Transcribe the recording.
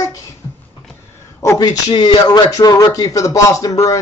O-Pee-Chee Retro Rookie for the Boston Bruins.